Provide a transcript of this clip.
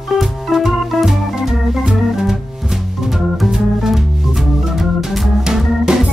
(no speech)